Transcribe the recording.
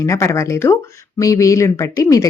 అయినా పర్వాలేదు. మీ వీలుని బట్టి మీ